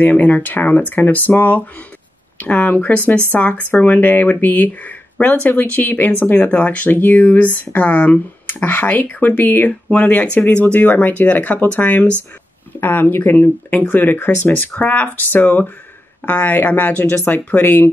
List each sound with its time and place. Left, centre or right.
0.0 s speech: left